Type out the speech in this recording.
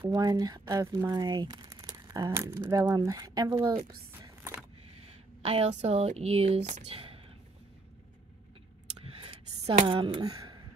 One of my vellum envelopes. I also used some